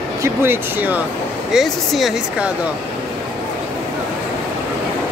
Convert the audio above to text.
Que bonitinho, ó. Esse sim é arriscado, ó.